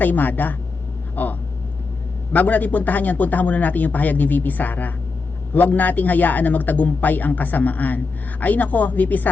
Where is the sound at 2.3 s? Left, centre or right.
Left.